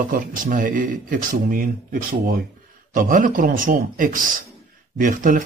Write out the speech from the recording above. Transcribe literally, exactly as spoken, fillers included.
اسمها إيه؟ X ومين؟ X و Y. طب هل الكروموسوم X بيختلف؟